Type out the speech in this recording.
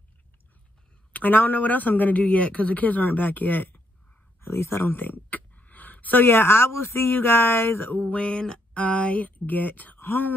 And I don't know what else I'm going to do yet because the kids aren't back yet. At least I don't think. So yeah, I will see you guys when I get home.